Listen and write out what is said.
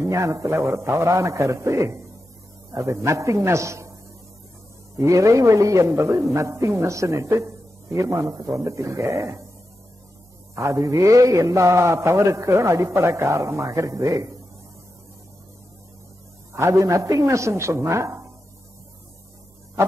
விஞ்ஞானத்துல ஒரு தவறான கருத்து, அது நத்திங்னஸ். இறைவெளி என்பது நத்திங்னஸ் தீர்மானத்துக்கு வந்துட்டீங்க. அதுவே எல்லா தவறுக்கும் அடிப்படை காரணமாக இருக்குது. அது நத்திங்னஸ் சொன்னா.